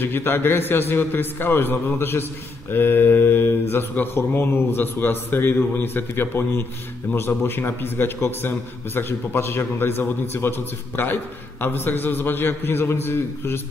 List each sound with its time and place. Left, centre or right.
0.0 s speech: left